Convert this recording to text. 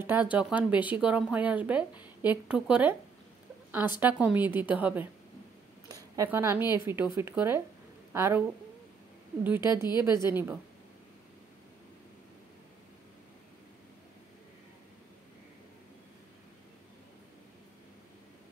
তেলটা যখন বেশি গরম হয়ে আসবে একটু করে আঁচটা কমিয়ে দিতে হবে। এখন আমি এফিট ওফিট করে আরও দুইটা দিয়ে ভেজে নিব।